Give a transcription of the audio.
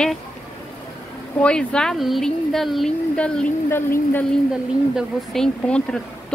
Coisa linda, linda, linda, linda, linda, linda. Você encontra